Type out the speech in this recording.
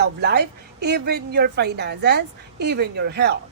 Love life, even your finances, even your health.